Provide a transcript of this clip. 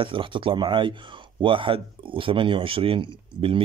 راح تطلع معاي 1.28%.